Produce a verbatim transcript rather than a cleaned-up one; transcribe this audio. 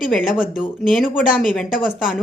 వెళ్ళవద్దు, నేను కూడా మీ వెంట వస్తాను.